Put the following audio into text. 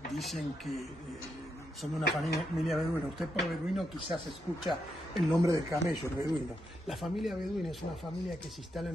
Dicen que son de una familia beduina. Usted por beduino quizás escucha el nombre del camello, el beduino. La familia beduina es una familia que se instala en